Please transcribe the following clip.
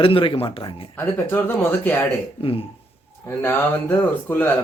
பரிந்துரைக்க மாட்றாங்க. அது பெற்றோர் தான் முதல் கேடு. நான் வந்து ஒரு ஸ்கூல்ல வேலை.